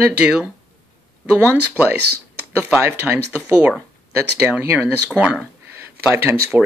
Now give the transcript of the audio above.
To do the ones place, the 5 times the 4. That's down here in this corner. 5 times 4